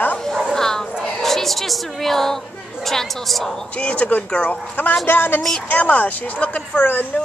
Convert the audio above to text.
She's just a real gentle soul. She's a good girl. Come on down and meet Emma. She's looking for a new